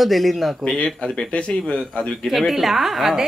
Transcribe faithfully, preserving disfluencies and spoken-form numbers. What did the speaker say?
తెలియదు నాకు. అది పెట్టేసి అది గిన్నె పెట్టు. కెటిలా? అదే.